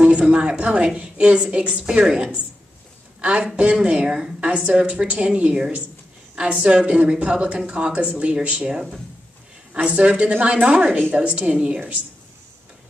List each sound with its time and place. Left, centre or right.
0.0 s a woman's voice: right
3.2 s a woman's voice: right